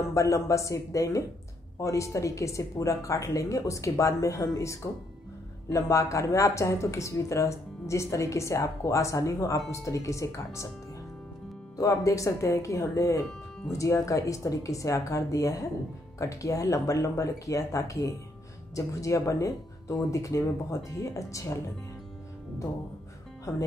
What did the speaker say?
लंबा लंबा शेप देंगे और इस तरीके से पूरा काट लेंगे। उसके बाद में हम इसको लंबा आकार में, आप चाहें तो किसी भी तरह जिस तरीके से आपको आसानी हो आप उस तरीके से काट सकते हैं। तो आप देख सकते हैं कि हमने भुजिया का इस तरीके से आकार दिया है, कट किया है, लंबा लंबा किया है, ताकि जब भुजिया बने तो वो दिखने में बहुत ही अच्छा लगे। तो हमने।